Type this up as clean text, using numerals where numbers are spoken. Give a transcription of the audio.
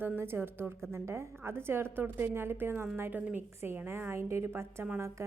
അതൊന്ന് ചേർത്ത് കൊടുക്കുന്നുണ്ട്. അത് ചേർത്ത് കൊടുത്തു കഴിഞ്ഞാൽ പിന്നെ നന്നായിട്ടൊന്ന് മിക്സ് ചെയ്യണേ. അതിന്റെ ഒരു പച്ചമണമൊക്കെ.